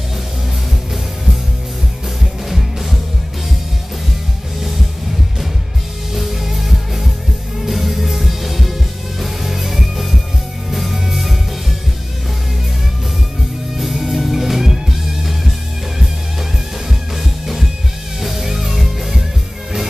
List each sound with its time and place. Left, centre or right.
2.5 s music: centre
6.1 s music: centre
13.7 s music: centre
17.2 s music: centre